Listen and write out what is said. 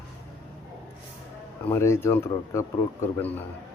আমার এই যন্ত্র কেউ প্রয়োগ করবেন না।